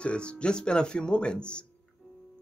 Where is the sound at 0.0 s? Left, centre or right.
Left.